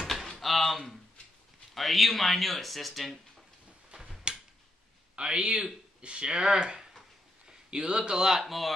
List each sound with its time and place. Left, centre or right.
0.0 s a sound: centre
1.7 s speech: centre
4.3 s tick-tock: right
5.1 s a man's voice: right; by 8.5 s centre
8.5 s speech: centre